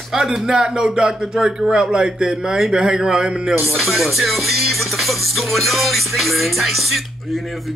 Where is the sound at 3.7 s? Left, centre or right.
Centre.